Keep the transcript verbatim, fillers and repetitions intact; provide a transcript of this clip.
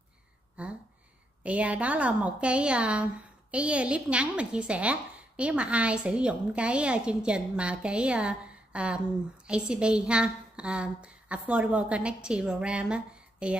Đó. Thì đó là một cái cái clip ngắn mình chia sẻ. Nếu mà ai sử dụng cái chương trình mà cái um, a xê pê ha, uh, Affordable Connective Program á, thì.